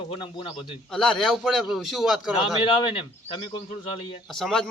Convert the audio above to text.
હોના બોના બધું. અલા, રહેવું પડે, શું વાત કરો? ના મેળ આવે ને એમ તમે કોમ થોડું ચાલે યાર. આ સમાજ.